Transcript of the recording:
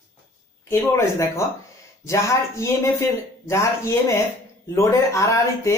এরপর বলা হয়েছে দেখো, যাহার ইএমএফ লোডের আড়াআড়িতে।